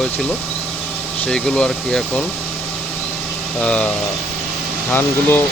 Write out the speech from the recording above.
হয়েছিল, সেইগুলো আর কি এখন ধানগুলো।